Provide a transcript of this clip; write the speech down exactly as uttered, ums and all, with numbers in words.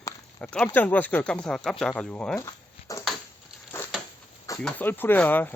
깜짝 놀라실 거예요. 깜짝 깜짝 가지고. 에? 지금 썰풀이야.